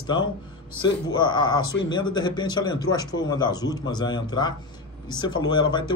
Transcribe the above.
A sua emenda, de repente, ela entrou, acho que foi uma das últimas a entrar, e você falou, ela vai ter